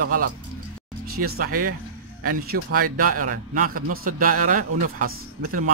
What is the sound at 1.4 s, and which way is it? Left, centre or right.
Speech, right.